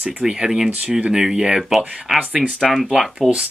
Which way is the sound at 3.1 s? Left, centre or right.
Right.